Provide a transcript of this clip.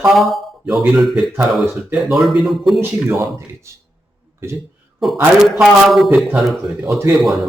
알파, 여기를 베타라고 했을 때 넓이는 공식 이용하면 되겠지. 그지? 그럼 알파하고 베타를 구해야 돼. 어떻게 구하냐면.